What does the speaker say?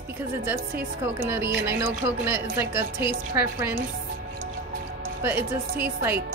Because it does taste coconutty, and I know coconut is like a taste preference, but it does taste like